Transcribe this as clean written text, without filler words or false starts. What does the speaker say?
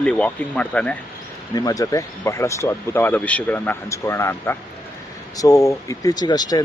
ಇಲ್ಲಿ ವಾಕಿಂಗ್ ಮಾಡ್ತಾನೆ ನಿಮ್ಮ ಜೊತೆ ಬಹಳಷ್ಟು ಅದ್ಭುತವಾದ ವಿಷಯಗಳನ್ನು ಹಂಚ್ಕೊಳ್ಳೋಣ ಅಂತ. ಸೊ ಇತ್ತೀಚೆಗಷ್ಟೇ.